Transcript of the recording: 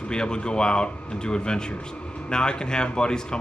To be able to go out and do adventures. Now I can have buddies come.